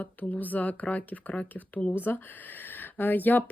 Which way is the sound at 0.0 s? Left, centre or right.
Left.